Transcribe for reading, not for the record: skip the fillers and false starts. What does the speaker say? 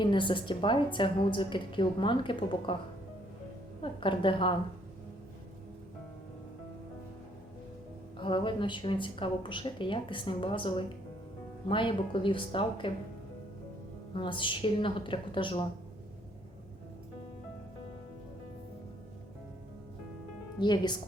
Він не застібається, гудзики, такі обманки по боках, як кардиган. Але видно, що він цікаво пошитий, якісний, базовий, має бокові вставки з щільного трикотажу. Є.